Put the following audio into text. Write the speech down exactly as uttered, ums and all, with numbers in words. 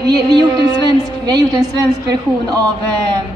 Vi, vi, gjort en svensk, vi har gjort en svensk version av eh,